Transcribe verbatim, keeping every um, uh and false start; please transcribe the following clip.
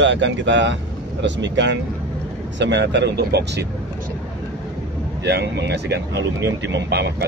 Akan kita resmikan smelter untuk boksit yang menghasilkan aluminium di Mempawah.